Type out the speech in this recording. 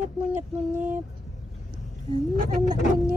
Monyet, monyet. Anak-anak monyet.